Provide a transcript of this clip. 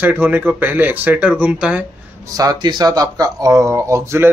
Excite होने के पहले एक्साइटर घूमता है, साथ ही साथ आपका ऑक्सिलरी।